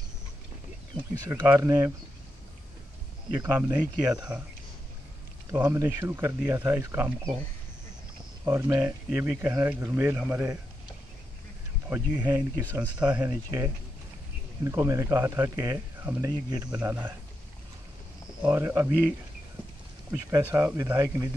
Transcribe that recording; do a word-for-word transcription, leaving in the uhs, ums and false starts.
क्योंकि सरकार ने ये काम नहीं किया था तो हमने शुरू कर दिया था इस काम को। और मैं ये भी कहना है, गुरमेल हमारे फौजी हैं, इनकी संस्था है नीचे, इनको मैंने कहा था कि हमने ये गेट बनाना है और अभी कुछ पैसा विधायक निधि।